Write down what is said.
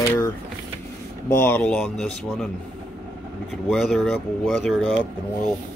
Model on this one, and we could weather it up, we'll weather it up, and we'll